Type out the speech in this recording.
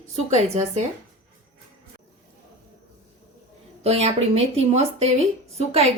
સુકાઈ જશે. તો અહીંયા આપણી મેથી મસ્ત એવી સુકાઈ.